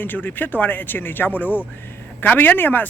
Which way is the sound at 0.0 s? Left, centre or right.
Left.